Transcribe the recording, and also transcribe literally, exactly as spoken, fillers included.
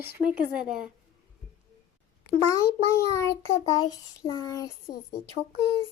Görüşmek üzere. Bay bay arkadaşlar. Sizi çok.